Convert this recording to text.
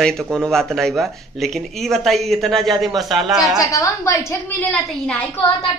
नहीं तो कोनो बात नहीं बा, लेकिन ई बताइए इतना ज्यादा मसाला। चार चकवा में बैठे के मिलेला त ई नाई कहता।